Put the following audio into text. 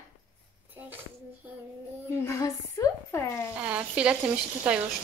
No super! Filety mi się tutaj już